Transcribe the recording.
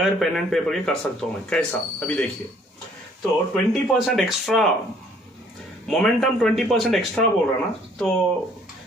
Pen and paper के कर सकता हूँ मैं। कैसा, अभी देखिए। तो 20% extra momentum, 20% extra बोल रहा ना, तो।